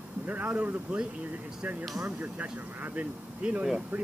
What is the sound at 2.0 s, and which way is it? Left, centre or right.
Speech, right.